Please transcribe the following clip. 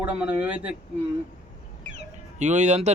కూడా మనం ఏవైతే ఇగో ఇదంతా.